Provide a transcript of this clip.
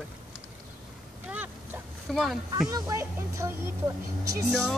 Come on. I'm gonna wait until you do it. Just No.